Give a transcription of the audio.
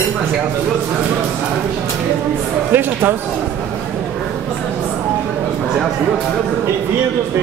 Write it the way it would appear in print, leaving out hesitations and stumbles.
Mas é as duas mesmo? Deixa, tá. Mas é as duas mesmo? Bem-vindos.